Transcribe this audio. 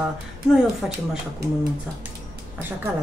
Noi o facem așa cu mânuța, așa ca la